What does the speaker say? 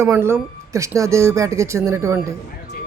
మండలం కృష్ణాదేవిపేటకి చెందినటువంటి